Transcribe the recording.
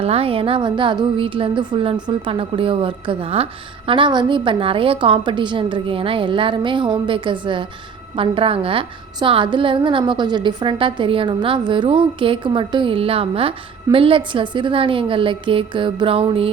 ஏன்னா வந்து அதுவும் வீட்டிலேருந்து full and full பண்ணக்கூடிய ஒர்க்கு தான். ஆனால் வந்து இப்போ நிறைய காம்படிஷன் இருக்குது. ஏன்னா எல்லாருமே ஹோம் பேக்கர்ஸு பண்ணுறாங்க. ஸோ அதுலேருந்து நம்ம கொஞ்சம் டிஃப்ரெண்ட்டாக தெரியணும்னா வெறும் கேக்கு மட்டும் இல்லாமல் மில்லட்ஸில் சிறுதானியங்களில் கேக்கு, ப்ரௌனி.